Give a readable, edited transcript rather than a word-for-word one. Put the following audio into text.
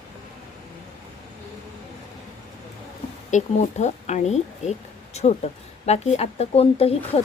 एक मोठं आणि एक छोटं. बाकी आत्ता कोणतंही खत.